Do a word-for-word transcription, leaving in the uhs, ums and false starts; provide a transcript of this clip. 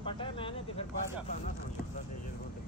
पटा मैंने तो फिर बाद में पाना।